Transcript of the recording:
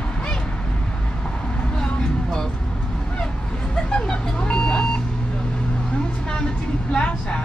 Hallo. We moeten naar Martini Plaza.